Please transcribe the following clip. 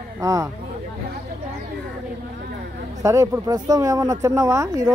సరే, ఇప్పుడు ప్రస్తుతం ఏమన్నా తిన్నావా ఈరోజు?